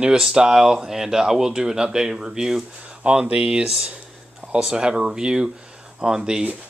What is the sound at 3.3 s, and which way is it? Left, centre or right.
Speech, right.